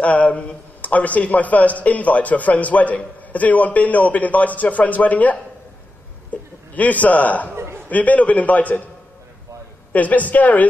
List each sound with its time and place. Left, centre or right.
0.0 s a man's voice: left
7.5 s chuckle: right
7.9 s a man's voice: left
9.9 s a man's voice: left